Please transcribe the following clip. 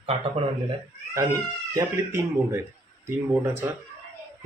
काटा पण आणलेला आहे. आणि हे आपले तीन बोंड आहेत, तीन बोंडाचा.